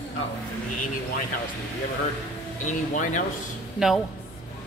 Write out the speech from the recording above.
Oh, the Amy Winehouse movie. You ever heard Amy Winehouse? No.